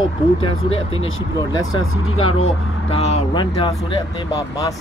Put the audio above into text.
Bolton ဆိုတဲ့အသင်းနဲ့ရှိပြီးတော့ Leicester City ကတော့ဒါ Randa ဆိုတဲ့အသင်းပါ။